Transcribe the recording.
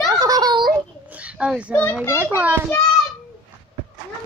Oh, so I get one.